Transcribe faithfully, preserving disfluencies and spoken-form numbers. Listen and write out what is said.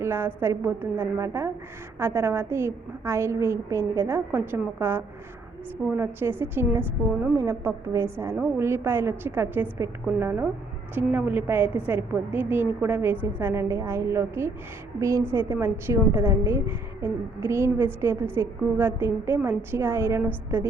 ఇలా సరిపోతుందన్నమాట. ఆ తర్వాత ఈ ఆయిల్ వేగిపోయింది కదా, కొంచెం ఒక స్పూన్ వచ్చేసి చిన్న స్పూను మినప్పప్పు వేసాను. ఉల్లిపాయలు వచ్చి కట్ చేసి పెట్టుకున్నాను. చిన్న ఉల్లిపాయ అయితే సరిపోద్ది. దీన్ని కూడా వేసేసానండి ఆయిల్లోకి. బీన్స్ అయితే మంచిగా ఉంటుందండి. గ్రీన్ వెజిటేబుల్స్ ఎక్కువగా తింటే మంచిగా ఐరన్ వస్తుంది.